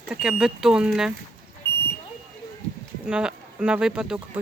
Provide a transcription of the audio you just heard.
Таке бетонне. На випадок.